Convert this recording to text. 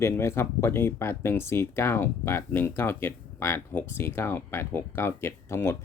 เด่นไว้ครับก็จะมี 8149 8197 8649 8697 ทั้งหมด